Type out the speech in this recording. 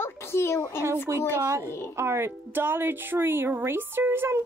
Cute and we got our Dollar Tree erasers, I'm